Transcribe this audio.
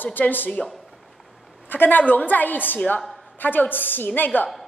是真实有，它跟它融在一起了，它就起那个。